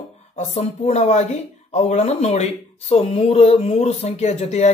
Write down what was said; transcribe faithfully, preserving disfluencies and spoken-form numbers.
ಸಂಪೂರ್ಣವಾಗಿ ಅವುಗಳನ್ನು ನೋಡಿ. ಸೊ ಮೂರು ಮೂರು ಸಂಖ್ಯೆಯ ಜೊತೆಯಾಗಿ.